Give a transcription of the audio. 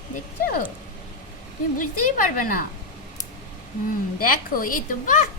দেখছো, তুমি বুঝতেই পারবে না। দেখো, এই তো, বাহ।